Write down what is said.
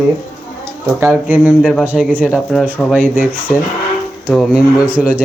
তো কালকে মিমদের বাসায় গেছে, এটা আপনারা সবাই দেখছেন। তো মিম বলছিল যে।